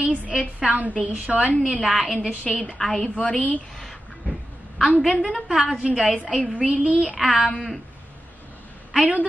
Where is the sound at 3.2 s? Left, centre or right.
Left.